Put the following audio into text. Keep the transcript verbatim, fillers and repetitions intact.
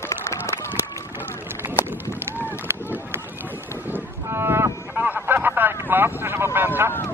Uh, inmiddels een vechtpartijtje plaats tussen wat mensen.